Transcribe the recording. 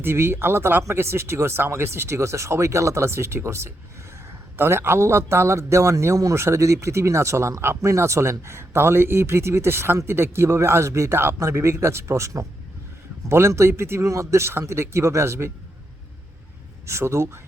পৃথিবী আল্লাহ তাআলা আপনাকে সৃষ্টি করছে, আমাকে সৃষ্টি করছে, সবাইকে আল্লাহ তাআলা সৃষ্টি করছে। তাহলে আল্লাহ তাআলার দেওয়া নিয়ম অনুসারে যদি পৃথিবী না চলান, আপনি না চলেন, তাহলে এই পৃথিবীতে শান্তিটা কীভাবে আসবে? এটা আপনার বিবেকের কাছে প্রশ্ন। বলেন তো, এই পৃথিবীর মধ্যে শান্তিটা কীভাবে আসবে? শুধু